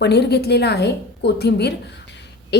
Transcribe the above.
पनीर घेतलेलं आहे, कोथिंबीर.